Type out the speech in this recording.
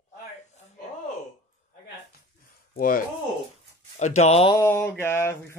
Alright, I'm here. Oh. I got it. What? Oh. A doll, guys. We